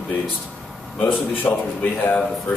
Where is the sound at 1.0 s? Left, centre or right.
Left.